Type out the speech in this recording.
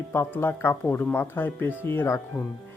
পাতলা কাপড় মাথায় পেঁচিয়ে রাখুন।